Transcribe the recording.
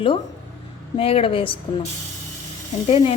మేగడ వేసుకున్నాం. అంటే నేను.